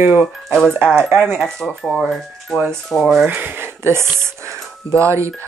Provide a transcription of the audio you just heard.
I was at Anime Expo for was for this body.